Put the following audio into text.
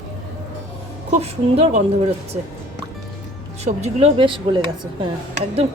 খুব সুন্দর গন্ধ বেরোচ্ছে, সবজিগুলোও বেশ গলে গেছে। হ্যাঁ, একদম।